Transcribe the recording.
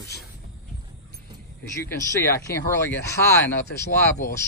As you can see, I can't hardly get high enough. This Livewell is